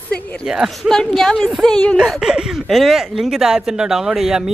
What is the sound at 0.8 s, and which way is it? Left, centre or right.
Speech, centre.